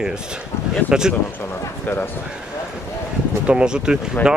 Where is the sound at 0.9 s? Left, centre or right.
Centre.